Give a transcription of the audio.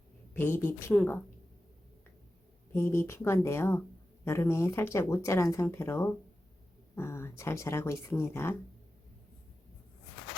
Baby finger. Baby finger인데요. 여름에 살짝 웃자란 상태로 잘 자라고 있습니다.